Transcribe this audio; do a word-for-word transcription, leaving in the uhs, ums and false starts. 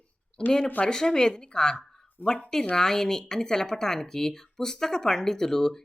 నేను పరుషవేదిని కాను, వట్టి రాయిని అని తెలపటానికి పుస్తక పండితులు.